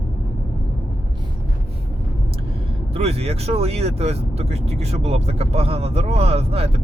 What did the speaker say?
Друзі, якщо ви їдете, ось тільки що була б така погана дорога, знаєте,